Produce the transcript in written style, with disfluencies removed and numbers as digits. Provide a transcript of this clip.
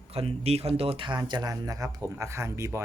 ดีคอนโดทานจรัญนะครับผมอาคารบีบอย